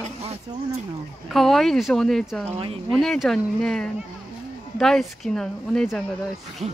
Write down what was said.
あ、そうなの。可愛いでしょ、お姉ちゃん。可愛いね。お姉ちゃんにね、大好きなの。お姉ちゃんが大好き。